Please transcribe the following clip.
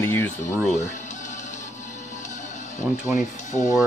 To use the ruler. 124.